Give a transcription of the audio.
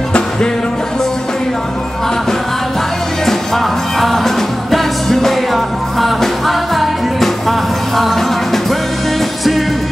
Get on the floor. I like it. That's the way I like it. When it to.